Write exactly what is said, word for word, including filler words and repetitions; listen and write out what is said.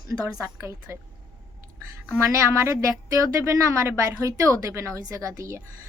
দরজা আটকাই থয়, মানে আমারে দেখতেও দেবে না, আমারে বাইর হইতেও দেবে না ওই জায়গা দিয়ে।